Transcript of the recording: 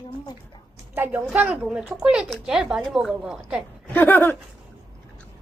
난 영상을 보면 초콜릿을 제일 많이 먹은 것 같아.